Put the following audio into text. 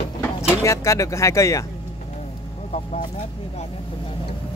9 mét cắt được 2 cây à? Mỗi cọc 3 mét với 3 mét.